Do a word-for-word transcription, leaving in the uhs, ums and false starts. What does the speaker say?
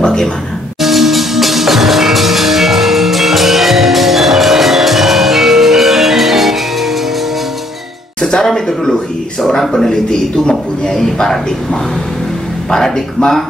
Bagaimana? Secara metodologi, seorang peneliti itu mempunyai paradigma. Paradigma.